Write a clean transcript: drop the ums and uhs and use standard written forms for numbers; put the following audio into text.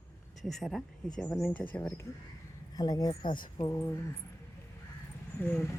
చూసారా ఈ చివరి నుంచి చివరికి. అలాగే పసుపు ఏంటి.